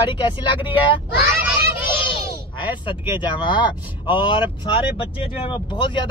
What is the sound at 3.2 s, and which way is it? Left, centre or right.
Speech, centre.